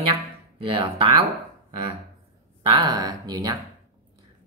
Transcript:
Nhất là táo, táo là nhiều nhất.